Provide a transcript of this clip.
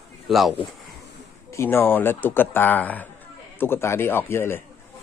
เหล่า ที่นอนและตุ๊กตา ตุ๊กตานี่ออกเยอะเลย